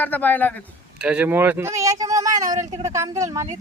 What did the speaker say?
अर्धा बाय लागत. त्याच्यामुळेच. तुम्ही याच्यामुळे माझ्या नवऱ्याला तिकडे काम दिलं, मला.